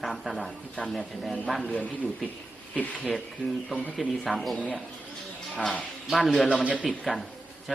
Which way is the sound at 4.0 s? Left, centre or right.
Centre.